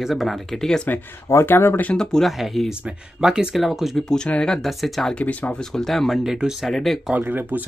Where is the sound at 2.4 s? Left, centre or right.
Centre.